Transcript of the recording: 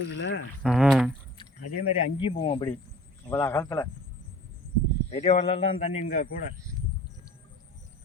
ஆ. அதே மாதிரி அங்கேயும் போவோம். அப்படி அவ்வளோ அகலத்தில் பெரிய வள்ளலாம் தண்ணி இங்கே கூட.